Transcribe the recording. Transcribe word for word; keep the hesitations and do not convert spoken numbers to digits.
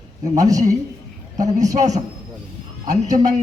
మనిషి తన విశ్వాసం అంతిమంగా.